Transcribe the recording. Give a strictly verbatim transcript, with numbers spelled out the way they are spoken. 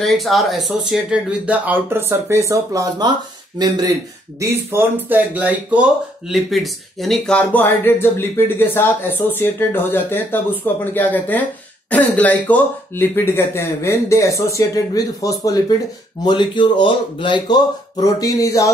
Are associated with the outer surface of plasma membrane. These forms the glycolipids. यानी carbohydrate जब lipid के साथ associated हो जाते हैं तब उसको अपन क्या कहते हैं, ग्लाइकोलिपिड कहते हैं। When they associated with phospholipid molecule और glycoprotein is.